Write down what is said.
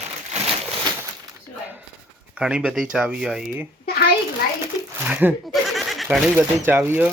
ઘણી બધી ચાવીઓ આવી. ઘણી બધી ચાવીઓ.